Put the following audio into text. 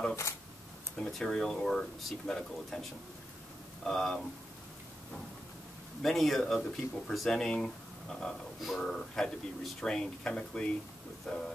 Of the material or seek medical attention. Many of the people presenting had to be restrained chemically with